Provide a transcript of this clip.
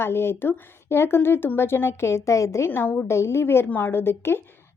ಖಾಲಿ ಆಯಿತು. ಯಾಕಂದರೆ ತುಂಬ ಜನ ಕೇಳ್ತಾ ಇದ್ರಿ, ನಾವು ಡೈಲಿ ವೇರ್ ಮಾಡೋದಕ್ಕೆ.